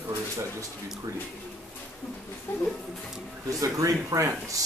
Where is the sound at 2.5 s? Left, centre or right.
Left.